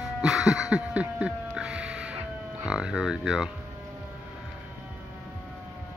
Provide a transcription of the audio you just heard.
All right, here we go.